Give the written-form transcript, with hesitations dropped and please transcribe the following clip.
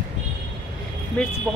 मिर्च बहुत।